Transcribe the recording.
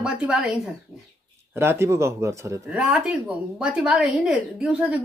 बत्ती बालेर हिँड्छ। राति पो गफ गर्छ रे त। राति बत्ती बालेर हिँड्ने, दिउँसो चाहिँ।